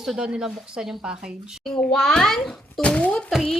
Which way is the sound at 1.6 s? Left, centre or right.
Centre.